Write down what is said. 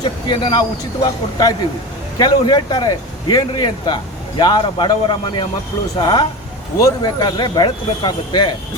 ಶಕ್ತಿಯನ್ನು ನಾವು ಉಚಿತವಾಗಿ ಕೊಡ್ತಾ ಇದ್ದೀವಿ. ಕೆಲವರು ಹೇಳ್ತಾರೆ ಏನ್ರಿ ಅಂತ, ಯಾರ ಬಡವರ ಮನೆಯ ಮಕ್ಕಳು ಸಹ ಓದಬೇಕಾದ್ರೆ ಬೆಳಕು ಬೇಕಾಗುತ್ತೆ.